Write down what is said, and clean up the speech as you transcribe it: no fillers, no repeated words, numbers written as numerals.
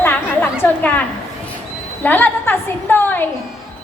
หลังหันหลังชนกัน แล้วเราจะตัดสินโดย